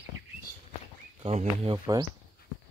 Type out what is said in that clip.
काम नहीं हो पाया।